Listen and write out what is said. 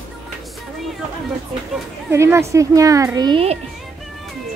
Jadi masih nyari.